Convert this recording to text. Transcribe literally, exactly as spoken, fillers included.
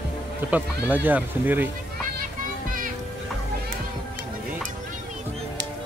Cepat belajar sendiri. Sendiri.